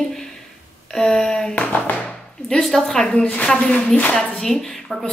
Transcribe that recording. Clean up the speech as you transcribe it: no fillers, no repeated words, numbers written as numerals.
Dus dat ga ik doen. Dus ik ga het nu nog niet laten zien. Maar ik wil